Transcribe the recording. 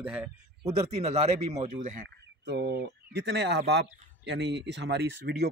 है, कुदरती नज़ारे भी मौजूद हैं। तो जितने अहबाब यानी इस हमारी इस वीडियो।